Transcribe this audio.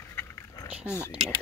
Try not to make